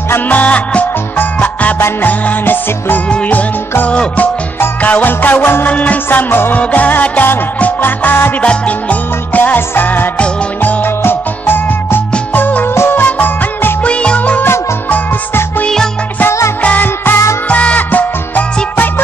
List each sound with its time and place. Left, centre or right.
0.3 s music: left
5.7 s music: left
6.0 s music: left
8.4 s music: left
13.8 s music: left
16.3 s music: left
16.6 s music: left
17.5 s music: left